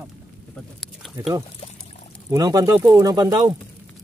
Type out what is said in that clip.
Ito. Unang pantaw po, unang pantaw.